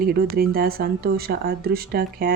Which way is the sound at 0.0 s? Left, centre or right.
Right.